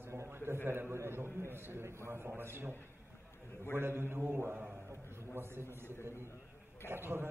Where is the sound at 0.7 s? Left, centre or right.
Right.